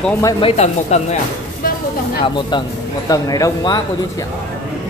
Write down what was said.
Có mấy tầng, một tầng thôi à? Vâng, một tầng. À, một tầng này đông quá cô chú chị ạ.